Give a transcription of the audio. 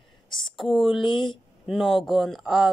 Skuli nogon.